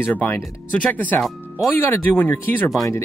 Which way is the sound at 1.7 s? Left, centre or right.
Left.